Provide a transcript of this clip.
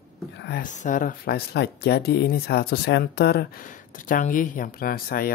Laser flashlight. Jadi ini salah satu senter tercanggih yang pernah saya